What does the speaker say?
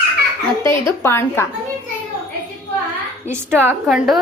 ಮತ್ತು ಇದು ಪಾನಕ. ಇಷ್ಟು ಹಾಕ್ಕೊಂಡು.